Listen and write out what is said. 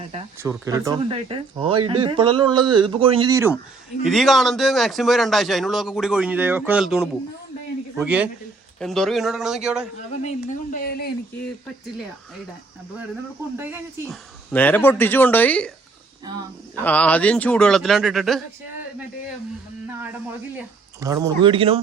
ചുരുക്കിലിട്ടോ. കൊണ്ടുപോയിട്ട്. ആ, ഇത് ഇപ്പോഴല്ലേ ഉള്ളത്. ഇതിപ്പോ കൊഴിഞ്ഞു തീരും. ഇത് ഈ കാണുന്നത് മാക്സിമം രണ്ടാഴ്ച, അതിനുള്ളതൊക്കെ കൂടി കൊഴിഞ്ഞ് ദേ ഒക്കെ നിലത്തോണ്ട് പോകും. നോക്കിയേ, എന്തോരം വീണ് കിടക്കണ നോക്കിയേ അവിടെ. അപ്പൊ ഇന്ന് കൊണ്ടുപോയാലും എനിക്ക് പറ്റില്ല ഇടാൻ. അപ്പൊ വെറുതെ നമ്മൾ കൊണ്ടുപോയി കഴിഞ്ഞാൽ ചീ നേരെ പൊട്ടിച്ച് കൊണ്ടുപോയി ആദ്യം ചൂടുവെള്ളത്തിലാണ്ട് ഇട്ടിട്ട്. പക്ഷെ മറ്റേ നാടൻ മുളകില്ല. നാടൻ മുളക് മേടിക്കണം.